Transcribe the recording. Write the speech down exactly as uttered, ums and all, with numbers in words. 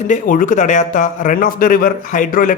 ഒഴുക്ക് തടയാത്ത run of the river hydro.